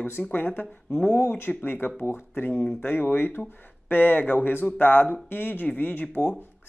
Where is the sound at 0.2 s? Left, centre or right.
Left.